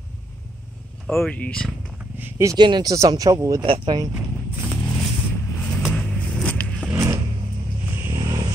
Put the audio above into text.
Oh jeez. He's getting into some trouble with that thing.